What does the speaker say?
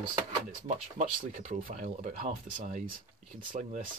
And it's much, much sleeker profile, about half the size. You can sling this.